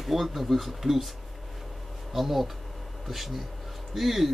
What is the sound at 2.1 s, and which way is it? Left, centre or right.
Speech, centre.